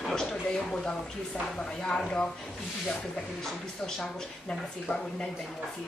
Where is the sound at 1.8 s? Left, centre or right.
Centre.